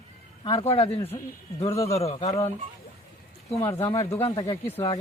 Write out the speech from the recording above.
আর কয়টা দিন ধৈর্য ধরো, কারণ তোমার জামাইয়ের দোকান থেকে কিছু আগে।